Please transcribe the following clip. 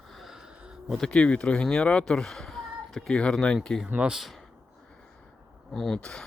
Отакий вітрогенератор, такий гарненький у нас. От.